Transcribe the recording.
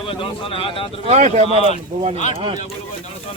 308 8 અમારા ભવાની. 8.